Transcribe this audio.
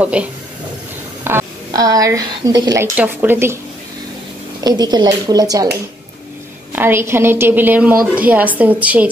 হবে। আর দেখি লাইটটা অফ করে দিই, এদিকে লাইটগুলো জ্বালাই। আর এখানে টেবিলের মধ্যে আছে হচ্ছে এই।